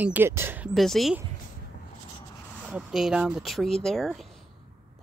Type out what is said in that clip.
And get busy. Update on the tree there.